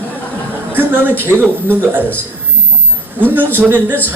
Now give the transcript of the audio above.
그 나는 개가 웃는 거 알았어요. 웃는 소리인데.